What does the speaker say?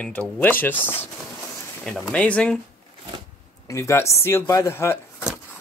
Delicious and amazing. And we've got Sealed by the Hut.